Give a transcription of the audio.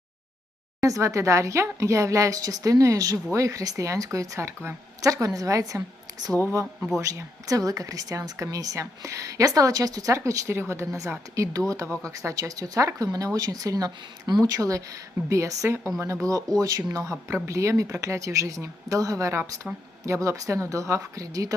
Мене звати Дар'я, я являюсь частиною живої християнської церкви. Церква називається Слово Божье. Це велика християнська місія. Я стала частью церкви 4 года назад. И до того, как стать частью церкви, мене очень сильно мучили бесы. У мене було очень много проблем и проклятий в жизни. Долговое рабство. Я була постоянно в долгах, в кредитах.